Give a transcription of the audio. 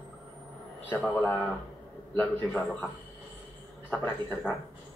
Se apagó la luz infrarroja. Está por aquí cerca.